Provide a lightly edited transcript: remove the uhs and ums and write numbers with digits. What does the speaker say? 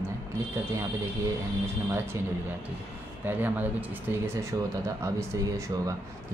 Click करते हैं यहाँ पे देखिए एनिमेशन हमारा चेंज हो चुका है, ठीक है। पहले हमारा कुछ इस तरीके से शो होता था, अब इस तरीके से शो होगा।